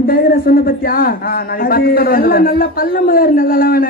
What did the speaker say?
ஏக்கரா சொன்ன பத்தியா? நல்லா பள்ளம் நல்லா வேணாம்.